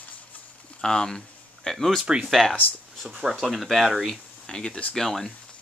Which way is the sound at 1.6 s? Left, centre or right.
Centre.